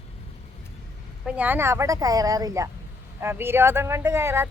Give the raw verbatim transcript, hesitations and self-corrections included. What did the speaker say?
അപ്പം ഞാൻ അവിടെ കയറാറില്ല, ആ, വിരോധം കൊണ്ട് കയറാത്ത.